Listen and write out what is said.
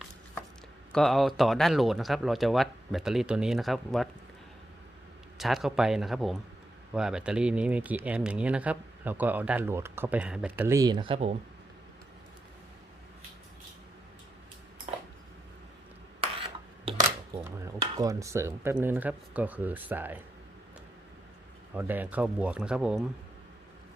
ก็เอาต่อด้านโหลดนะครับ เราจะวัดแบตเตอรี่ตัวนี้นะครับ วัด ชาร์จเข้าไปนะครับผม ว่าแบตเตอรี่นี้มีกี่แอมป์อย่างนี้นะครับ เราก็เอาด้านโหลดเข้าไปหาแบตเตอรี่นะครับผม ผมหาอุปกรณ์เสริมแป๊บนึงนะครับ ก็คือสาย เอาแดงเข้าบวกนะครับผม